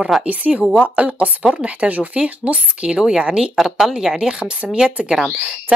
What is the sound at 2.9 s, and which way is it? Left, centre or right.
Speech, centre.